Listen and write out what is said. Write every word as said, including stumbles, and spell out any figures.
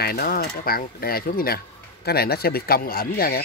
Này nó các bạn đè xuống như nè, cái này nó sẽ bị cong ẩm ra nha.